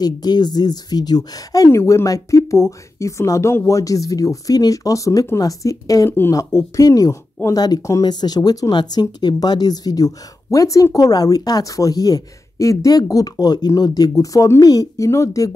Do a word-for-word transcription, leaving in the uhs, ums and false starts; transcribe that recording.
against this video. Anyway, my people, if una don watch this video finish, also make una still end una opinion under the comment section. Wetin una think about this video? Wetin Korra react for here? E dey good or e no dey good? For me, e no dey.